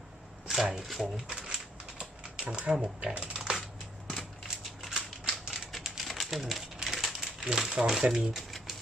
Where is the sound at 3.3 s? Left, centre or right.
Centre.